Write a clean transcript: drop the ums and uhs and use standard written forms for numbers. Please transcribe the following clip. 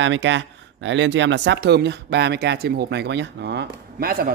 30k. Đấy, lên cho em là sáp thơm nhá, 30k trên hộp này các bác nhá. Đó. Mã sản phẩm.